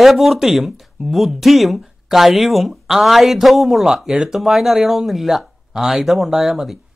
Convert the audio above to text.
പ്രായപൂർത്തിയും ബുദ്ധിയും കഴിവും ആയുധവുമുള്ള, എഴുത്തും വായന അറിയണമെന്നില്ല, ആയുധമുണ്ടായാൽ മതി.